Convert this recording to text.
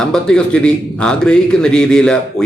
സാമ്പത്തിക സ്ഥിതി ആഗ്രഹിക്കുന്ന രീതിയിൽ.